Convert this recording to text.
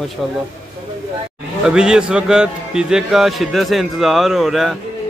माशाअल्लाह। अभी जी इस वक्त पिज़्ज़े का शिद्दत से इंतज़ार हो रहा है।